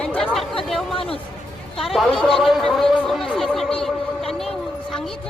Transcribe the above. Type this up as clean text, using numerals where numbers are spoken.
त्यांच्यासारखं देव माणूस, कारण की त्यांनी प्रत्येक समस्येसाठी त्यांनी सांगितलं.